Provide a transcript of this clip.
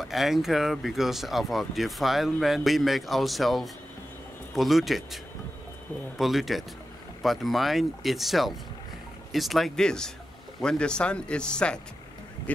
Anger, because of our defilement, we make ourselves polluted. Polluted. But mind itself is like this. When the sun is set, it